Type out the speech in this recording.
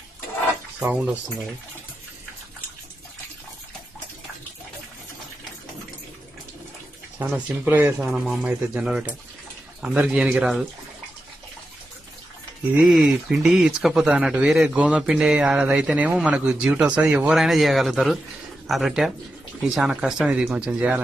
Sound వస్తుంది అది. చాలా సింపుల్గా చేస్తాను మా అమ్మ అయితే జొన్న రొట్టె, అందరికి చేయనికి రాదు. ఇది పిండి ఇచ్చుకపోతుంది అన్నట్టు. వేరే గోధుమ పిండి అదైతేనేమో మనకు జీవితం వస్తుంది, ఎవరైనా చేయగలుగుతారు ఆ రొట్టె. ఇది చాలా కష్టం, ఇది కొంచెం చేయాలి.